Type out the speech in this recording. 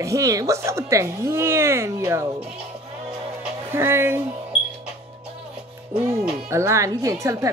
Hand. What's up with the hand, yo? Okay. Ooh, a line. You getting telepathic.